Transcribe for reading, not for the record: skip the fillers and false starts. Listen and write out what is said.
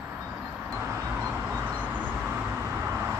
(no speech)